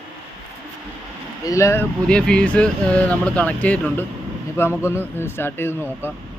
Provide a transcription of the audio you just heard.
ഇതിലെ പുതിയ ഫ്യൂസ് നമ്മൾ കണക്ട് ചെയ്തിട്ടുണ്ട്. ഇനിയിപ്പോൾ നമുക്കൊന്ന് സ്റ്റാർട്ട് ചെയ്ത് നോക്കാം.